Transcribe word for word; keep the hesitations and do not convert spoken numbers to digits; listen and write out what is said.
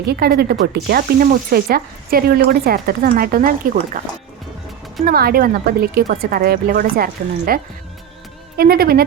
കടുകിട്ട് പൊട്ടിക്കുക. പിന്നെ മുറിച്ച് വെച്ച ചെറിയുള്ളി കൂടി ചേർത്തിട്ട് നന്നായിട്ടൊന്ന് ഇളക്കി കൊടുക്കുക. ഒന്ന് വാടി വന്നപ്പോൾ അതിലേക്ക് കുറച്ച് കറിവേപ്പില കൂടെ ചേർക്കുന്നുണ്ട്. എന്നിട്ട് പിന്നെ.